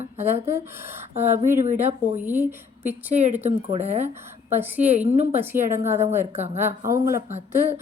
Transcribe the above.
அதாவது வீடு வீடாக போய் பிச்சை எடுத்தும் கூட இன்னும் பசி அடங்காதவங்க இருக்காங்க. அவங்கள பார்த்து.